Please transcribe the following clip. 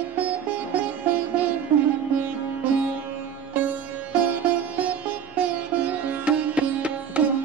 (no speech)